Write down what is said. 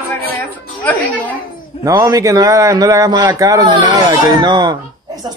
No, mi, que no le hagas mala cara ni nada, que no.